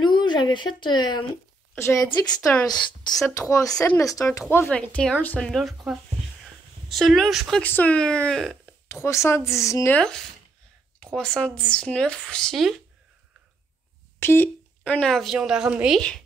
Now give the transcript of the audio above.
J'avais fait. J'avais dit que c'était un 737, mais c'est un 321, celui-là, je crois. Celui-là, je crois que c'est un 319. 319 aussi. Puis un avion d'armée.